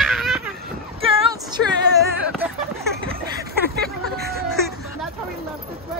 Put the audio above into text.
Girls trip! That's how we left this.